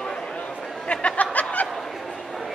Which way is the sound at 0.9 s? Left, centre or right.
Left.